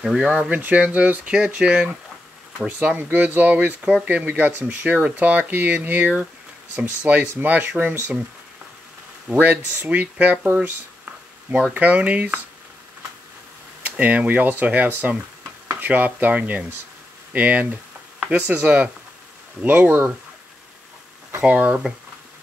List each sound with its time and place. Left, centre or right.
0.0 s speech: centre
0.3 s speech: right
3.0 s speech: right
9.3 s speech: right
10.4 s speech: right
11.1 s speech: right
13.8 s speech: right
21.5 s speech: right